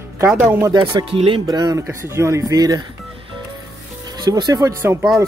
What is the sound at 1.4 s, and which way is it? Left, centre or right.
Speech, right.